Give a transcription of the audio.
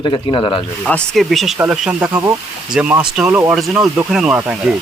থেকে 3000 আসবে। আজকে বিশেষ কালেকশন দেখাবো যে মাছটা হলো অরিজিনাল দক্ষিণে নোনা ট্যাংরা।